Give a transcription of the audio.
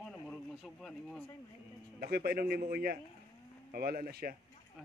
Ano murag masubhan imo. Nakoy painom nimo unya. Mawala na siya.